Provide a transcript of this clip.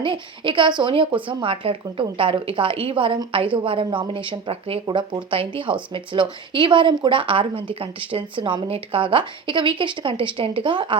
ఇక సోనియా కోసం మాట్లాడుకుంటూ ఉంటారు. ఇక ఈ వారం ఐదో వారం నామినేషన్ ప్రక్రియ కూడా పూర్తయింది హౌస్ మేట్స్లో. ఈ వారం కూడా 6 మంది కంటెస్టెంట్స్ నామినేట్ కాగా ఇక వీకెస్ట్ కంటెస్టెంట్గా